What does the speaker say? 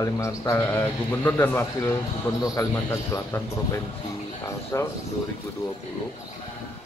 Gubernur dan Wakil Gubernur Kalimantan Selatan Provinsi Kalsel 2020.